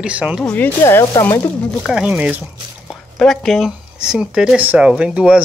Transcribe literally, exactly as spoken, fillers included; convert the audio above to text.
Descrição do vídeo é o tamanho do, do carrinho mesmo. Pra quem se interessar, vem duas.